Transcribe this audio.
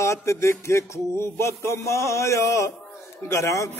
देखे खूब कमाया, घरां।